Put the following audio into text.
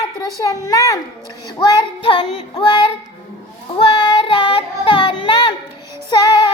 तृष्णा वर्तन.